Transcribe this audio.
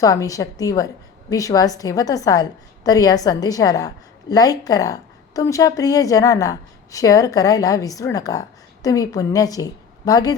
स्वामी शक्तीवर विश्वास ठेवत असाल तर या संदेशाला लाईक करा, तुमच्या प्रियजनांना शेअर करायला विसरू नका. तुम्ही पुण्याचे भागीदार.